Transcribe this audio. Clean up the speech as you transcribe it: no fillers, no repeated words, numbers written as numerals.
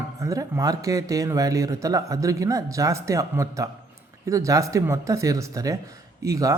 ಅಂದರೆ ಮಾರ್ಕೆಟ್ ಏನು ವ್ಯಾಲ್ಯೂ ಇರುತ್ತಲ್ಲ, ಅದ್ರಗಿನ ಜಾಸ್ತಿ ಮೊತ್ತ, ಇದು ಜಾಸ್ತಿ ಮೊತ್ತ ಸೇರಿಸ್ತಾರೆ. ಈಗ.